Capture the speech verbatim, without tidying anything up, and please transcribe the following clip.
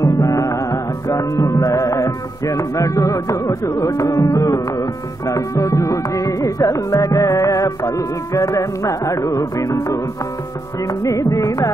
నా కన్నుల ఎన్నడు చూచుచుందు నన్ను చూచి చల్లగా పల్కదన్నాడు బిందు. ఇన్ని దిన.